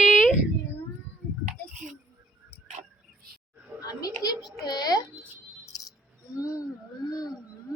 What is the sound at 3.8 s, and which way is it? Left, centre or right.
A child's voice, left.